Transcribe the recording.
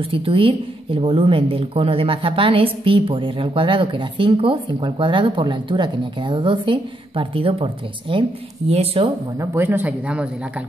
Sustituir el volumen del cono de mazapán es pi por r al cuadrado, que era 5, 5 al cuadrado, por la altura, que me ha quedado 12, partido por 3, ¿eh? Y eso, bueno, pues nos ayudamos de la calculadora.